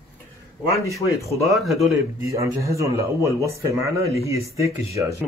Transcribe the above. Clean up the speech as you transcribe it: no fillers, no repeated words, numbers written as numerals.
وعندي شوية خضار، هدول بدي عم جهزهم لأول وصفة معنا اللي هي ستيك الدجاج.